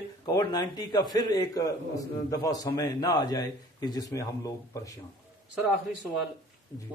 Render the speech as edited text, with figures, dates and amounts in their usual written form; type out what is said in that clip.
कोविड-19 का फिर एक दफा समय ना आ जाए कि जिसमें हम लोग परेशान। सर, आखिरी सवाल।